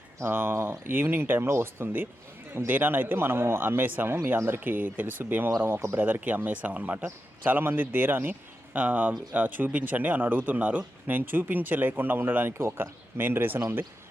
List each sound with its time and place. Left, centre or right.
0.2 s speech: right
6.1 s speech: right